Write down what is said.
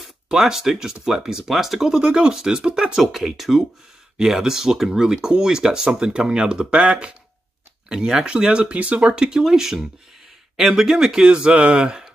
plastic, just a flat piece of plastic, although the ghost is, but that's okay too. Yeah, this is looking really cool. He's got something coming out of the back, and he actually has a piece of articulation. And the gimmick is,